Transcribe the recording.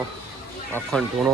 અખંડ ધૂણો.